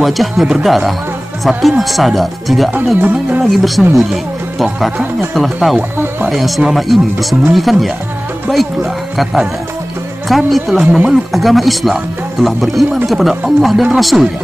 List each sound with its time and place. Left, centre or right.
0.0 s speech: centre
3.0 s speech: right
3.4 s speech: centre